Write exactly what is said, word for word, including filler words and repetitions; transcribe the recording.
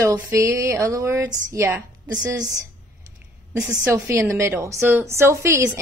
Sophie, other words, yeah, this is this is Sophie in the middle. So Sophie is